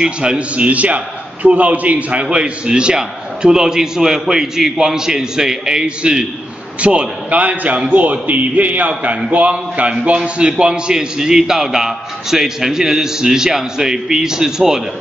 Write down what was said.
成实像，凸透镜才会实像，凸透镜是会汇聚光线，所以 A 是错的。刚才讲过，底片要感光，感光是光线实际到达，所以呈现的是实像，所以 B 是错的。